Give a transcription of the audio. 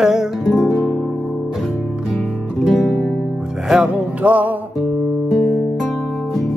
With a hat on top.